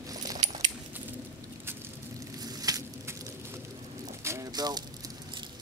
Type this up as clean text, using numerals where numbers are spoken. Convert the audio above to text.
That ain't a belt.